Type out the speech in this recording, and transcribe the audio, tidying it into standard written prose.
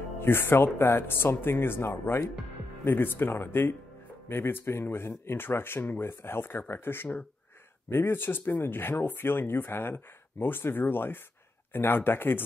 You felt that something is not right. Maybe it's been on a date. Maybe it's been with an interaction with a healthcare practitioner. Maybe it's just been the general feeling you've had most of your life, and now decades